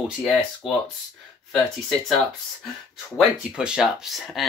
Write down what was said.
40 air squats, 30 sit-ups, 20 push-ups,